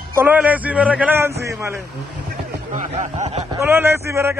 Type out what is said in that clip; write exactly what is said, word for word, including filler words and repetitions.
Koloyi leyi siyiberekela kanzima le. Koloyi leyi siyiberekela.